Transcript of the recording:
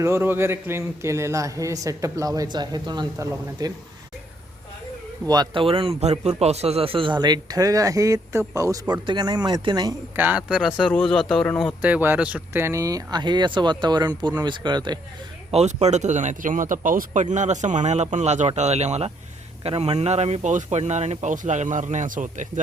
Floor वगैरे clean केलेला आहे, सेटअप लावायचा आहे, तो नंतर लावण्यात येईल. वातावरण भरपूर पावसाचं असं झालं आहे. ढग आहे तर पाऊस पडतोय का नाही माहिती नाही का, तर असं रोज वातावरण होतं आहे, वारं सुटतंय आणि आहे असं वातावरण पूर्ण विस्कळत आहे, पाऊस पडतच नाही. त्याच्यामुळे आता पाऊस पडणार असं म्हणायला पण लाज वाटायला लागली मला, कारण म्हणणार आम्ही पाऊस पडणार आणि पाऊस लागणार नाही असं होतंय.